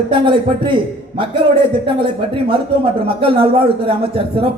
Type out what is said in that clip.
திட்டங்களை பற்றி, மக்களுடைய திட்டங்களை பற்றி மருத்துவ மற்றும் மக்கள் நல்வாழ்வுத்துறை அமைச்சர் சிறப்பு.